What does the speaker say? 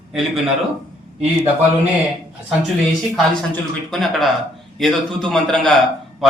వెళ్ళిపోయినారు. ఈ డబ్బాలోనే సంచులు వేసి ఖాళీ సంచులు పెట్టుకొని అక్కడ ఏదో తూతు మంత్రంగా.